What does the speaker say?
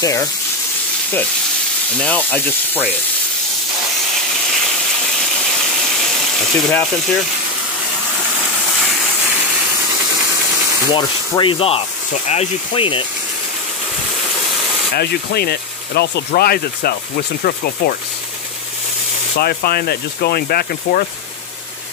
There. Good. And now I just spray it. I see what happens here? The water sprays off. So as you clean it, it also dries itself with centrifugal force. So I find that just going back and forth